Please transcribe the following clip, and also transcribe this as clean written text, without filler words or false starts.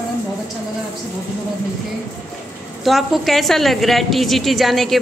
Madam, बहुत अच्छा लगा आपसे, बहुत दिनों बाद मिलके। तो आपको कैसा लग रहा है टीजीटी जाने के?